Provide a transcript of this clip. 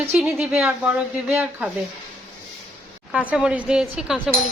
চিনি দিবে আর বরফ দিবে আর খাবে। কাঁচামরিচ দিয়েছি, কাঁচামরিচ।